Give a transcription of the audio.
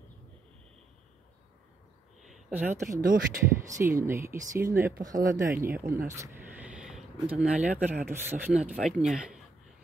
Завтра дождь сильный и сильное похолодание у нас до 0 градусов на 2 дня.